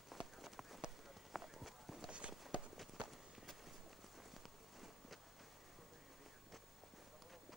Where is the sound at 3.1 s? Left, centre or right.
Centre.